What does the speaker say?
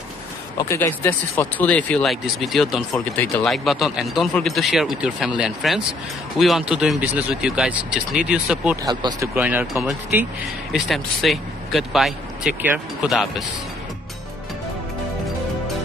Okay guys, that's it for today. If you like this video, don't forget to hit the like button and don't forget to share with your family and friends. We want to do business with you guys. Just need your support. Help us to grow in our community. It's time to say goodbye. Take care. Khuda Hafiz.